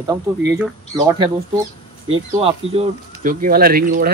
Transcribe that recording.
हूँ। तो ये जो प्लॉट है दोस्तों, एक तो आपकी जो जोगे वाला रिंग रोड है।